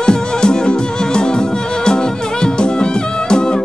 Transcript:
(no speech)